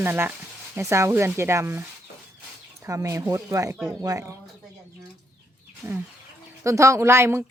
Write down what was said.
นั่นละในซาวเพื่อนเจดำนะ ถ้าแม่ฮดไว้ปลูกไว้ ต้นทองอุไรมึง